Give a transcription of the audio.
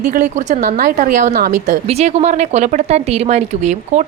രീതികളെക്കുറിച്ച് നന്നായിട്ടറിയാവുന്ന അമിത് വിജയകുമാറിനെ കൊലപ്പെടുത്താൻ തീരുമാനിക്കുകയും.